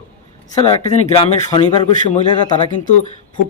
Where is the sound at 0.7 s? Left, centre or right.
Centre.